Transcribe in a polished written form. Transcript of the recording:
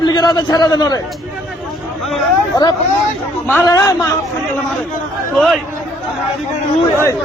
পাবলিকের হাতে ছেড়ে দেন ওরে। ওরে মারে রে, মারে। কই? তুই।